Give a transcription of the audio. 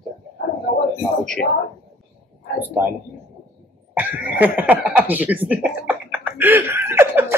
На обучение. Устали. Жизни.